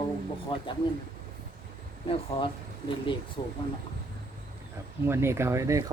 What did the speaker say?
บ่ขอจับเงิน แม่ขอเลขโศกมันเนาะ ครับ งวดนี้ก็ให้ได้